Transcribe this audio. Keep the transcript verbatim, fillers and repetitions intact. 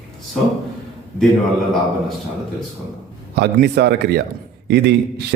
So దీనివల్ల లాభ నష్టాలు తెలుసుకుందాం. అగ్నిసార క్రియ ఇది.